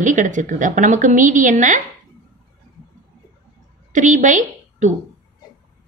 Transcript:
கிடச்சிருக்குது. அப்போ நமக்கு மீதி என்ன? 3/2.